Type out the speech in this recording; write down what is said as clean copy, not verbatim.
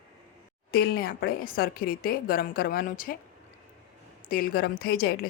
તેલને આપણે સરખી રીતે ગરમ કરવાનું છે. તેલ ગરમ થઈ જાય એટલે.